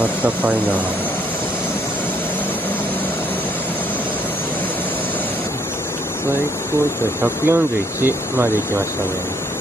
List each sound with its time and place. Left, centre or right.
0.0 s speech: centre
7.2 s speech: right